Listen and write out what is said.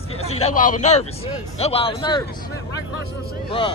See, that's why I was nervous. That's why I was nervous. Right across your shit. Bruh.